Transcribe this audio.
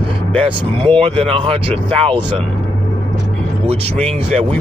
That's more than 100,000, which means that we